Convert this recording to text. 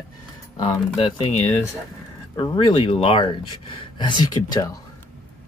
That thing is really large, as you can tell.